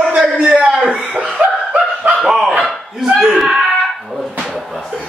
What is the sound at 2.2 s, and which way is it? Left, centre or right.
Speech, centre.